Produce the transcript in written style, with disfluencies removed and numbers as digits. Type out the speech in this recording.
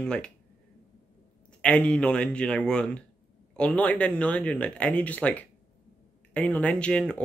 Like, any non-engine I run, or not even any non-engine, like any just like any non-engine.